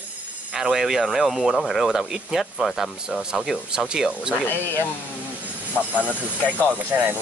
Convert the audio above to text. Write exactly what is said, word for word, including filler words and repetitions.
a rờ bê bây giờ nếu mà mua nó phải rơi vào tầm ít nhất vào tầm sáu triệu, sáu triệu, sáu triệu. Nãy em bập vào nó thử cái còi của xe này.